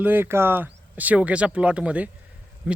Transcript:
एका शेवग्याच्या प्लॉटमध्ये. मी.